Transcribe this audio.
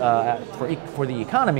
for the economy.